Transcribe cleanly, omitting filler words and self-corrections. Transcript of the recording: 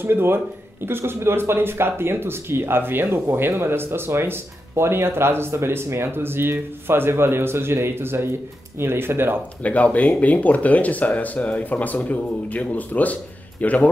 Consumidor, em que os consumidores podem ficar atentos que, havendo, ocorrendo uma dessas situações, podem ir atrás dos estabelecimentos e fazer valer os seus direitos aí em lei federal. Legal, bem, bem importante essa informação que o Diego nos trouxe. E eu já vou